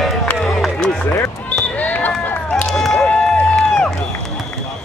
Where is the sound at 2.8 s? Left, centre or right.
Centre.